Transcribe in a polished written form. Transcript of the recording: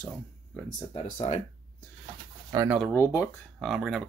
So go ahead and set that aside. All right, now the rule book. We're going to have a